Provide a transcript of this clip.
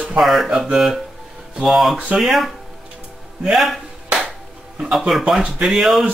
Part of the vlog. So yeah. I'm gonna upload a bunch of videos.